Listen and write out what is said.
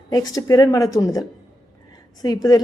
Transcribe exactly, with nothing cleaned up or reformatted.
Next பிறர் மன தூண்டுதல். ஸோ இப்போ.